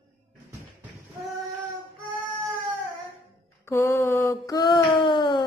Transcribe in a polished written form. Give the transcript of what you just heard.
Coco.